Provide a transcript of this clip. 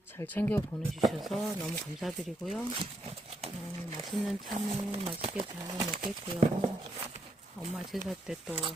잘 챙겨 보내주셔서 너무 감사드리고요. 맛있는 참외 맛있게 잘 먹겠고요. 엄마 제사 때 또.